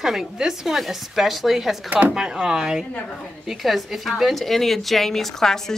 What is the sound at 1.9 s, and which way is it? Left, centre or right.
Speech, right.